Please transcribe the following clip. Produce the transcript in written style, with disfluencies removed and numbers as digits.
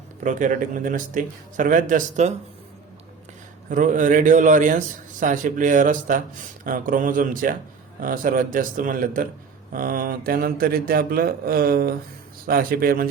प्रोकॅरियोटिकमध्ये नसते. सर्वात जास्त रेडिओलॉरियन्स 600 पेअर असतात क्रोमोझोमच्या सर्वात जास्त म्हणलं तर. त्यानंतर इथे आपलं 600 पेअर म्हणजे.